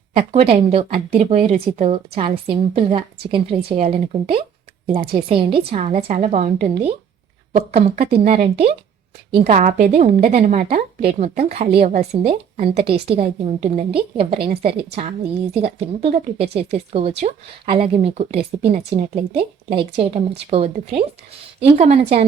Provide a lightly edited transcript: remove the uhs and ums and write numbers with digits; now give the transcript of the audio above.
తక్కువ టైంలో అద్దిరిపోయే రుచితో చాలా సింపుల్గా చికెన్ ఫ్రై చేయాలనుకుంటే ఇలా చేసేయండి, చాలా చాలా బాగుంటుంది. ఒక్క ముక్క తిన్నారంటే ఇంకా ఆపేదే ఉండదనమాట. ప్లేట్ మొత్తం ఖాళీ అవ్వాల్సిందే, అంత టేస్టీగా అయితే ఉంటుందండి. ఎవరైనా సరే చాలా ఈజీగా సింపుల్గా ప్రిపేర్ చేసేసుకోవచ్చు. అలాగే మీకు రెసిపీ నచ్చినట్లయితే లైక్ చేయటం మర్చిపోవద్దు ఫ్రెండ్స్. ఇంకా మన ఛానల్